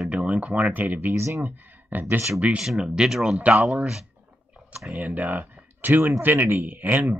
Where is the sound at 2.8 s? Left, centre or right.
Centre.